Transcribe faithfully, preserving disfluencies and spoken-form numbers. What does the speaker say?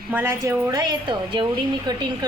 मला जेवढं येतं, जेवढी मी कटिंग.